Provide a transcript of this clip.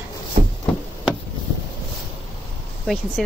We can see